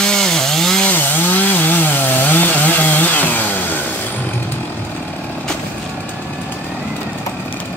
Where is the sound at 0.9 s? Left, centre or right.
Left.